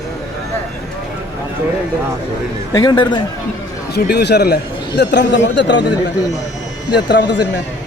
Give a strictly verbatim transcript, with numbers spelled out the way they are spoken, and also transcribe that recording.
എങ്ങനെ ഉണ്ടായിരുന്നു ഷൂട്ടിംഗ്? ഉഷാറല്ലേ? ഇത് എത്രാമത്തെ ഇത് എത്രാമത്തെ സിനിമ? ഇത് എത്രാമത്തെ സിനിമ?